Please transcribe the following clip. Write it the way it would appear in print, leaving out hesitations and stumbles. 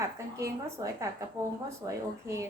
ตัดกางเกงก็สวยตัดกระโปรงก็สวยโอเค